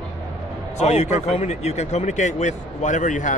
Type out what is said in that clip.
So you can communicate with whatever you have.